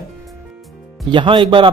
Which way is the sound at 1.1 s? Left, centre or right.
Right.